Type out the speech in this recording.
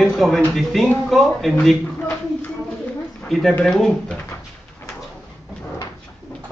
225 en disco. Y te pregunta.